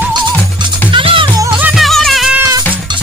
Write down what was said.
Alọ́rọ̀ náà rẹ̀.